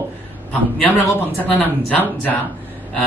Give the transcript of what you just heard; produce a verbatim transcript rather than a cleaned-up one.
Pang nyamrango pangchakna nang jang ja.